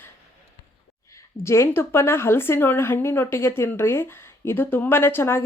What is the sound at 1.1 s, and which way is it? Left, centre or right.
A woman's voice, left.